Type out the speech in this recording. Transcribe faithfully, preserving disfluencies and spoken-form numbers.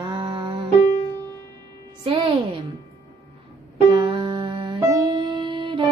Same. Da, di, da.